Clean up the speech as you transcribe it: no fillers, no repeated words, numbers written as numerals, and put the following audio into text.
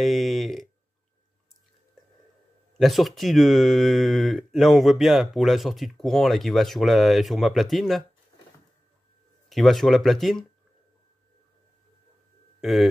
La sortie de... Là, on voit bien pour la sortie de courant là, qui va sur ma platine, là, qui va sur la platine.